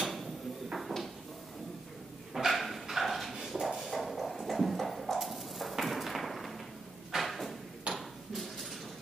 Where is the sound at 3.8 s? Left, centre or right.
Centre.